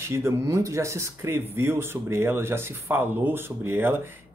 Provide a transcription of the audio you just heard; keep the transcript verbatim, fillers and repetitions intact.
Muito já se escreveu sobre ela, já se falou sobre ela.